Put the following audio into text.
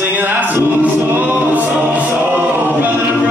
Singing I sold soul, soul, soul, brother.